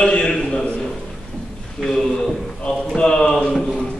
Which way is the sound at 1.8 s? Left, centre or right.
Centre.